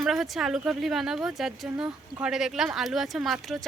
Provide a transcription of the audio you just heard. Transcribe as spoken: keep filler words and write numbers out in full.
আমরা হচ্ছে আলু কাবলি বানাবো, যার জন্য ঘরে দেখলাম আলু আছে মাত্র।